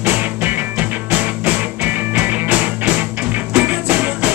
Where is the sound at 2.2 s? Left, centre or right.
Right.